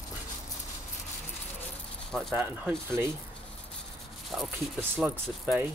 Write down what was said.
Like that, and hopefully that'll keep the slugs at bay.